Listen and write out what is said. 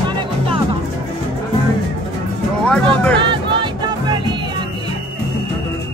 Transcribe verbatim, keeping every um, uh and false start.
Más le gustaba. Los Bad Boy está feliz aquí.